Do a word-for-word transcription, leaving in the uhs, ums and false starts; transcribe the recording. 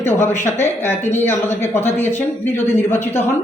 ওহাবের সাথে। আহ, তিনি আমাদেরকে কথা দিয়েছেন, তিনি যদি নির্বাচিত হন।